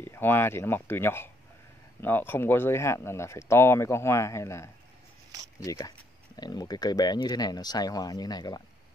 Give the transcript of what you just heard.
Hoa thì nó mọc từ nhỏ, nó không có giới hạn là phải to mới có hoa hay là gì cả. Đấy, một cái cây bé như thế này nó sai hoa như thế này các bạn.